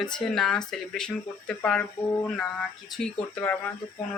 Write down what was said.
না সেলিব্রেশন করতে পারবো না, কিছুই করতে পারবো না। তো কোনো।